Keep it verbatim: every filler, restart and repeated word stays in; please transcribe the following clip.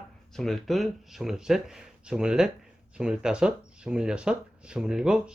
스물둘, 스물셋, 스물넷, 스물다섯, 스물여섯, 스물일곱.